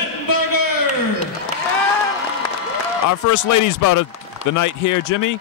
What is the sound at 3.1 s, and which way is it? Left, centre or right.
Speech, left.